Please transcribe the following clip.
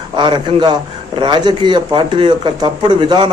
ఆ రకంగా రాజకీయ పార్టీల యొక్క తప్పుడు విధానం.